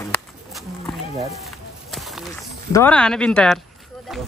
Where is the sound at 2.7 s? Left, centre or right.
Centre.